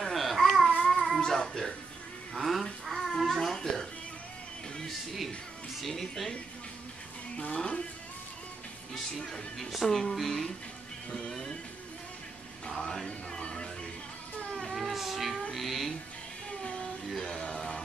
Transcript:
Who's out there? Huh? Who's out there? What do you see? You see anything? Huh? You see? Are you getting sleepy? Hmm? Night, night. You getting sleepy? Yeah.